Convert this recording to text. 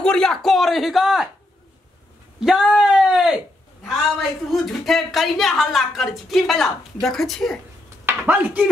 गुड़िया कर ही गाय ये। हां भाई तू झूठे कइने हल्ला कर छी, की भेला? देखै छियै। बल की।